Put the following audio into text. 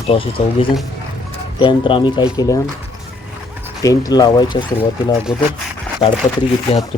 तो असे चौघेजण. त्यानंतर आम्ही काय केलं, टेंट लावायच्या सुरुवातीला अगोदर ताडपत्री घेतली. हात.